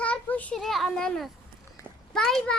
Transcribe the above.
Bu şuraya ananas. Bay bay.